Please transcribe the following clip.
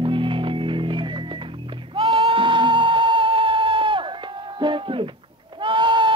Thank you.